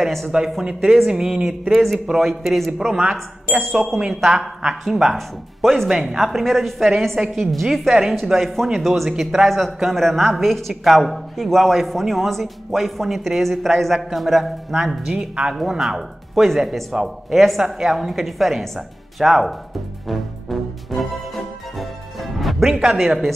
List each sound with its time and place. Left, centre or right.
0.0 s speech: centre
1.0 s speech: centre
2.9 s speech: centre
20.1 s music: centre